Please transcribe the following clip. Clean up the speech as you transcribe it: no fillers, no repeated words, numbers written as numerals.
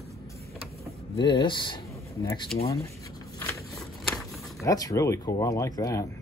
This next one, that's really cool. I like that.